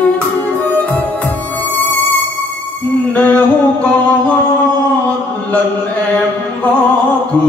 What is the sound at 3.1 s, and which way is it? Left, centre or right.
Music, centre.